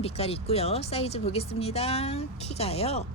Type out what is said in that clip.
빛깔이 있고요. 사이즈 보겠습니다. 키가요.